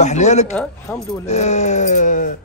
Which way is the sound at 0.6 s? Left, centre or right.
Centre.